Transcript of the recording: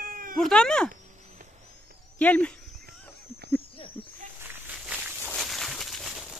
Burada mı? Gelme.